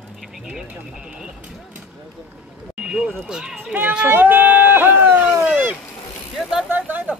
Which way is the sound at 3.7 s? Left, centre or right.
Right.